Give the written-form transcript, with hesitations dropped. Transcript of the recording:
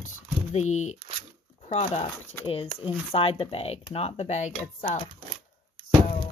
the product is inside the bag, not the bag itself. So.